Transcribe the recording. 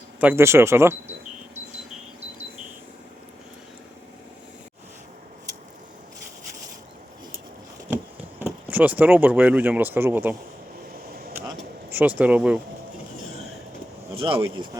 Так дешевше, да? Що ти робиш, бо я людям розкажу потім. А? Що ти робив? Ржавий диск.